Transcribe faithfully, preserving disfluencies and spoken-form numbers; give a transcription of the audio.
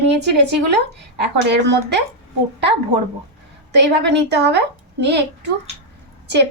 নিয়েছি লেচিগুলো, এখন এর মধ্যে পুরটা ভরবো। তো এইভাবে নিতে হবে, নিয়ে একটু চেপে।